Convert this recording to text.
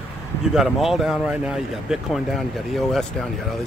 You got them all down right now. You got Bitcoin down, you got EOS down, you got all these.